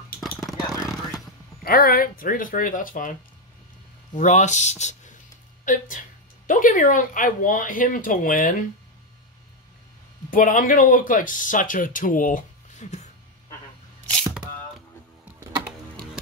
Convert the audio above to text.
Yeah, 3-3. All right, 3-3, that's fine. Rust. Don't get me wrong, I want him to win, but I'm going to look like such a tool.